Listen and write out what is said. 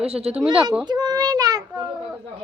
এসেছে, তুমি ডাকো। তুমি ডাকো।